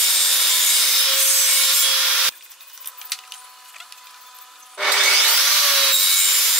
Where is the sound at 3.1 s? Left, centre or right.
Centre.